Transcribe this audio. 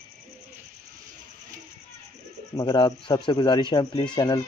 मगर आप सबसे गुजारिश है, प्लीज़ चैनल।